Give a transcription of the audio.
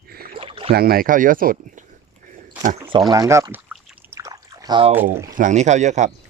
หลังไหนเข้าเยอะสุด อ่ะสองหลังครับ เข้าหลังนี้เข้าเยอะครับ